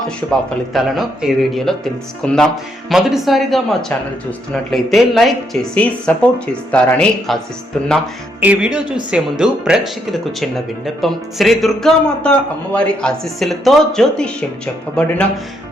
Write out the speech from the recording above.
శుభ ఫలితాలను ఈ వీడియోలో తెలుసుకుందాం. మొదటిసారిగా మా ఛానల్ చూస్తున్నట్లయితే లైక్ చేసి సపోర్ట్ చేస్తారని ఆశిస్తున్నాం. ఈ వీడియో చూసే ముందు ప్రేక్షకులకు చిన్న విన్నపం. శ్రీ దుర్గామాత అమ్మవారి ఆశీస్సులతో జ్యోతిష్యం చెప్పబడిన.